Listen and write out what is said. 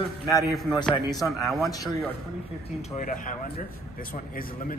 Matty here from Northside Nissan. I want to show you our 2015 Toyota Highlander. This one is a limited.